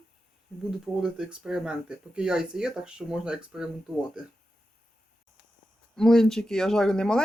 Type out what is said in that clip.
Буду проводити експерименти. Поки яйця є, так що можна експериментувати. Млинчики я жарю не маленькі.